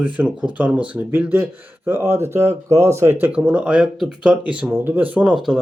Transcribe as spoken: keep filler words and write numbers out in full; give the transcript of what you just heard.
Pozisyonu kurtarmasını bildi ve adeta Galatasaray takımını ayakta tutan isim oldu ve son haftalarda.